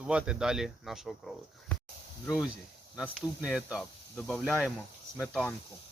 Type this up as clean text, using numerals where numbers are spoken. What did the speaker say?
Готувати далі нашого кролика. Друзі, наступний етап. Додаємо сметанку.